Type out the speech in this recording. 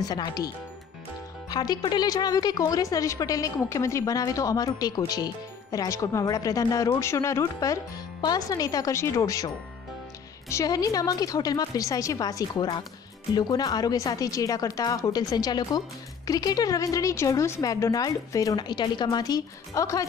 સનાટી. હાર્દિક પટેલે જણાવ્યું કે કોંગ્રેસ નરેશ પટેલને મુખ્યમંત્રી બનાવે તો અમારો ટેકો છે. રાજકોટમાં વડાપ્રધાનના રોડ શોના રૂટ પર પાસના નેતા કરશે રોડ શો. શહેરની નામાંકિત હોટેલમાં પીરસાય છે વાસી ખોરાક. લોકોના આરોગ્ય સાથે ચેડા કરતા હોટેલ સંચાલકો. Cricketer રવિન્દ્રની જડૂસ McDonald વેરોના ઇટાલિકામાંથી અખાદ્ય.